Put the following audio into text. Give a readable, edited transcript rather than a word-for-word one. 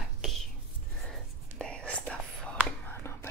Aquí, de esta forma, ¿no?